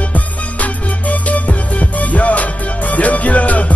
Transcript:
Yo, Dem Killer.